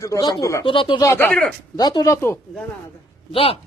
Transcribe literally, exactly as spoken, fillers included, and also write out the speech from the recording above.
जातो तो जातो, जा आता. जातो जातो, जा.